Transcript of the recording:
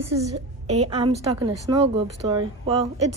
This is a I'm stuck in a Snowglobe story. Well, it's